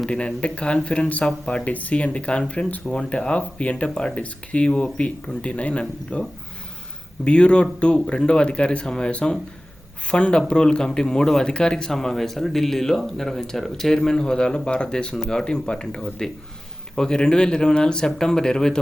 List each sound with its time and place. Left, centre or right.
0.1 s speech: left
3.8 s speech: centre
4.1 s speech: left
7.3 s speech: left